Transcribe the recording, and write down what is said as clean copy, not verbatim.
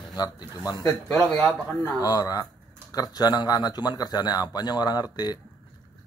Ngerti cuman Dodol apa ya apa kena? Ora kerja nang kana, cuman kerjane apa nyong ora ngerti.